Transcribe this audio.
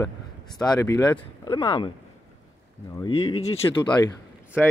Stary bilet, ale mamy. No i widzicie tutaj.